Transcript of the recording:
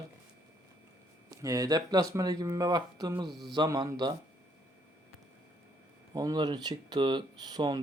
Deplasman ekibime baktığımız zaman da onların çıktığı son